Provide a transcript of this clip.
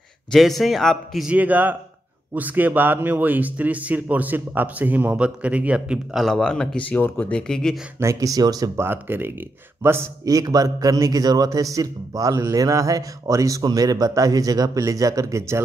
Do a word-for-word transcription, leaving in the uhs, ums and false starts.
जैसे ही आप कीजिएगा उसके बाद में वो स्त्री सिर्फ और सिर्फ आपसे ही मोहब्बत करेगी, आपके अलावा न किसी और को देखेगी, न ही किसी और से बात करेगी। बस एक बार करने की ज़रूरत है, सिर्फ बाल लेना है और इसको मेरे बताए हुए जगह पे ले जा कर के जला।